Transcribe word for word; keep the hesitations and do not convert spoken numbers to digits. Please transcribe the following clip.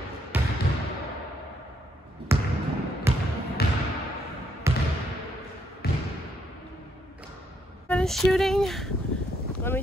Finished shooting. Let me.